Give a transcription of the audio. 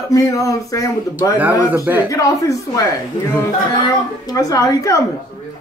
You know what I'm saying? With the button up That was a bet. Get off his swag. You know what I'm saying? That's how he coming.